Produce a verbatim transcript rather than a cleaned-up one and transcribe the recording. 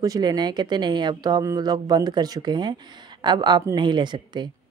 कुछ लेना है। कहते नहीं, अब तो हम लोग बंद कर चुके हैं, अब आप नहीं ले सकते।